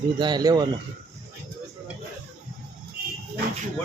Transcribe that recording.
દૂધ અહીંયા લેવાનું.